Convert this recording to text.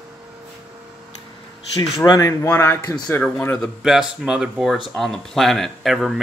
She's running one I consider one of the best motherboards on the planet ever